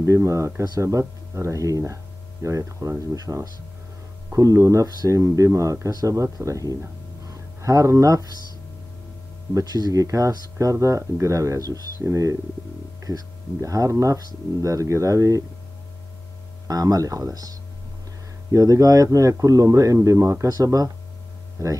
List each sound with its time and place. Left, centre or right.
0.0 s speech: right
9.5 s speech: right
16.6 s speech: right